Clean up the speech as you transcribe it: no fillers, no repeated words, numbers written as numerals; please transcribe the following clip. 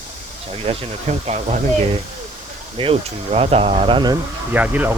자기 자신을 평가하고 하는 게 매우 중요하다라는 이야기를 하고.